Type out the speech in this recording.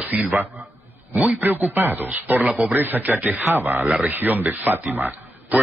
Silva, muy preocupados por la pobreza que aquejaba a la región de Fátima,